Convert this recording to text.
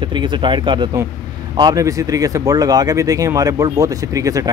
अच्छे तरीके से टाइट कर देता हूँ। आपने भी इसी तरीके से बोल्ट लगा के भी देखें, हमारे बोल्ट बहुत अच्छे तरीके से टाइट।